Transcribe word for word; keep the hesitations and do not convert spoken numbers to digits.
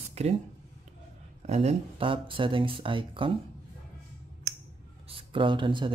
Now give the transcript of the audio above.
Screen and then tap settings icon, scroll down settings.